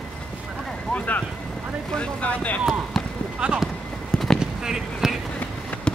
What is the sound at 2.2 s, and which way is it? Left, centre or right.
Speech, left.